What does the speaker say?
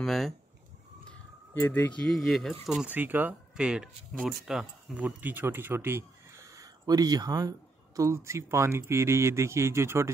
मैं ये देखिए, ये है तुलसी का पेड़, बूटा बूटी छोटी छोटी, और यहाँ तुलसी पानी पी रही है। देखिए जो छोटे।